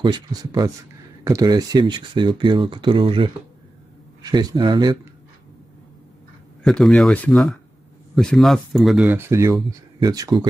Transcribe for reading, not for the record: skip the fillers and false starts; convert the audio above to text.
Хочет просыпаться, который я семечко садил первый, который уже 6, наверное, лет. Это у меня в 18 году я садил веточку.